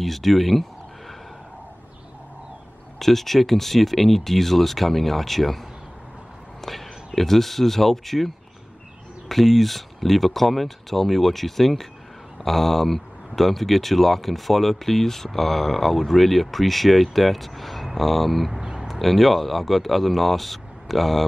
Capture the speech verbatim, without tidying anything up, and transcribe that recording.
He's doing. Just check and see if any diesel is coming out here. If this has helped you, please leave a comment, tell me what you think. Um, don't forget to like and follow, please. Uh, I would really appreciate that. Um, and yeah, I've got other nice um,